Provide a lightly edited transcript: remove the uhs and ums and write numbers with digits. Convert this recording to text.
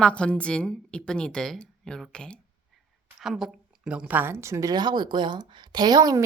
건진 이쁜이들 요렇게 한복 명판 준비를 하고 있고요. 대형입니다.